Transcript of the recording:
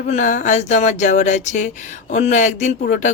না, আজ তো আমার যাওয়ার আছে, অন্য একদিন পুরোটা।